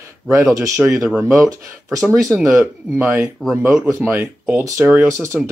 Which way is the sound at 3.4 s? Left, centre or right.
Centre.